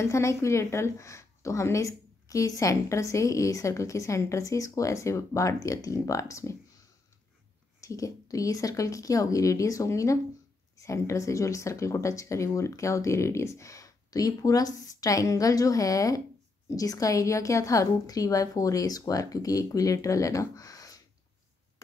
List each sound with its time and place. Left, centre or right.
0.0 s a woman's voice: left
7.8 s a woman's voice: left